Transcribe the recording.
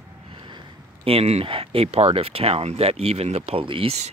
in a part of town that even the police